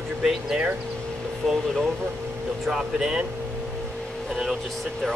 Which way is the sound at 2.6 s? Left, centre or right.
Centre.